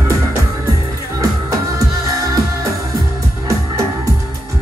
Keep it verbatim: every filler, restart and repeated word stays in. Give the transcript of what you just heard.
(no speech)